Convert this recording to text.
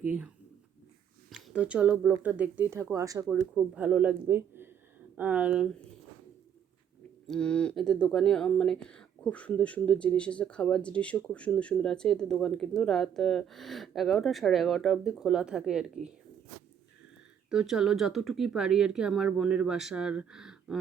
কি। তো চলো ব্লগটা দেখতেই থাকো, আশা করি খুব ভালো লাগবে। আর এদের দোকানে মানে খুব সুন্দর সুন্দর জিনিস আছে, খাবার জিনিসও খুব সুন্দর সুন্দর আছে। এদের দোকান কিন্তু রাত 11টা 11:30 অবধি খোলা থাকে আর কি। তো চলো যতটুকুই পারি আর কি আমার বোনের বাসার।